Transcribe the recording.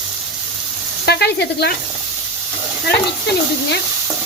தக்காளி சேர்த்துக்கலாம். நல்லா மிக்ஸ் பண்ணி விட்டுக்குங்க.